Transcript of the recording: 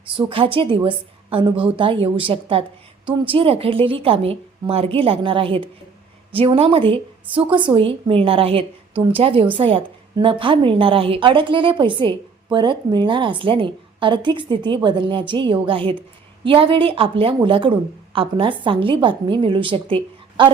सुखाचे दिवस अनुभवता येऊ शकतात. तुमची रखडलेली कामे मार्गी लागणार आहेत. जीवनामध्ये सुखसोयी मिळणार आहेत. तुमच्या व्यवसायात नफा मिळणार आहे. अडकलेले पैसे परत मिळणार असल्याने आर्थिक स्थिती बदलण्याचे योग आहेत. यावेळी आपल्या मुलाकडून आपणास चांगली बातमी मिळू शकते.